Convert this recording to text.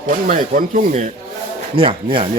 ขนไม้ขนซุงนี่ เนี่ย